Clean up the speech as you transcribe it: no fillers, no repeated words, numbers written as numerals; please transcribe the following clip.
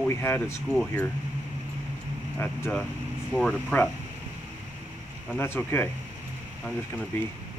We had at school here at Florida Prep, and that's okay. I'm just going to be